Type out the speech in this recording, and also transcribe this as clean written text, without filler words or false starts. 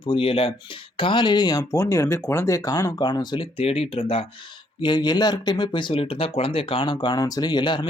புரியல. காலையில என் பொண்ணு எழும்பி குழந்தைய காணோம் காணோம்னு சொல்லி தேடிட்டு இருந்தா. எல்லாருக்கிட்டையுமே போய் சொல்லிட்டு இருந்தா குழந்தைய காணோம் காணோம்னு சொல்லி எல்லாருமே.